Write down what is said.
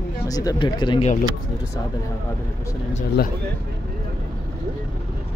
मज़ीद अपडेट करेंगे आप लोग ज़रूर साथ। इंशाअल्लाह।